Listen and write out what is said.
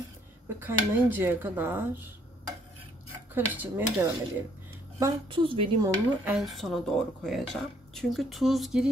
Ve kaynayıncaya kadar karıştırmaya devam edelim. Ben tuz ve limonunu en sona doğru koyacağım. Çünkü tuz.